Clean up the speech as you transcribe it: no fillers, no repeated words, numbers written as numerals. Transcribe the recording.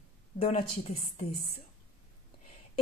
Donaci te stesso.